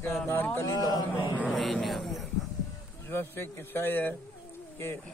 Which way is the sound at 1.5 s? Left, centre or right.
Centre.